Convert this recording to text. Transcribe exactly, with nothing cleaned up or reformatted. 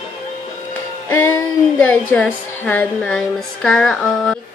And I just had my mascara on.